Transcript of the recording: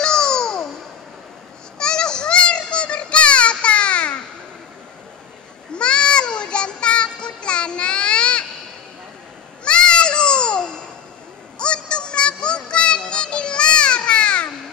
Leluhurku berkata, malu dan takutlah nak. Malu untuk melakukan yang dilarang.